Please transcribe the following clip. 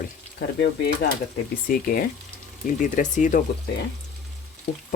ಕರಿಬೇವು ಬೇಗ ಆಗುತ್ತೆ ಬಿಸಿಗೆ, ಇಲ್ದಿದ್ರೆ ಸೀದೋಗುತ್ತೆ. ಉಪ್ಪು.